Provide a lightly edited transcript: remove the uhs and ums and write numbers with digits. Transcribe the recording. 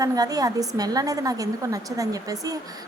కాదు, అది స్మెల్ అనేది నాకు ఎందుకో నచ్చదని చెప్పేసి.